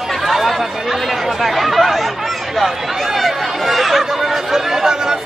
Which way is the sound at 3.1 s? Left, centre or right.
Centre.